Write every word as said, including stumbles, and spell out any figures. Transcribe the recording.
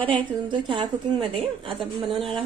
आहे तुमचं छाया कुकिंगमध्ये. आज आपण बनवणार आहोत.